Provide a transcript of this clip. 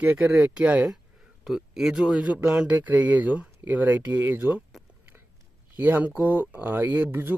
क्या कर रहे हैं, क्या है, तो ये जो प्लांट देख रहे हैं, ये वैरायटी है, ये हमको ये बीजू।